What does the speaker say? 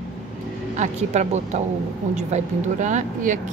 Aqui para botar onde vai pendurar e aqui.